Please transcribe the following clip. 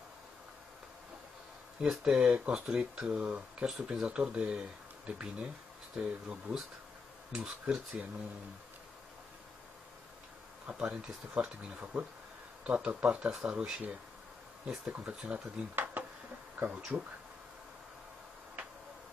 Este construit chiar surprinzător de bine, este robust, nu scârție, nu... Aparent este foarte bine făcut. Toată partea asta roșie este confecționată din cauciuc.